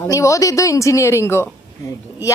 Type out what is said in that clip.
ನೀವು ಓದಿದ್ದು ಇಂಜಿನಿಯರಿಂಗು. ಹೌದು.